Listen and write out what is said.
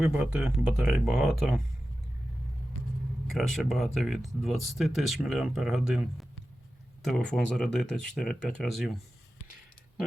Вибрати, батарей багато. Краще брати від 20 тисяч мАч. Телефон зарядити 4-5 разів. Ну.